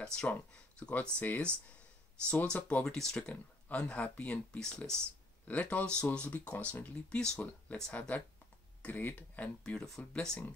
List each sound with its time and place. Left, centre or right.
0.0 s speech: centre
9.6 s speech: centre